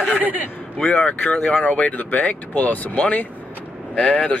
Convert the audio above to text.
We are currently on our way to the bank to pull out some money, and there's